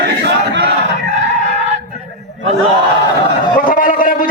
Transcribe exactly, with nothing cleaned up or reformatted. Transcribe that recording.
কথা ভালো করে।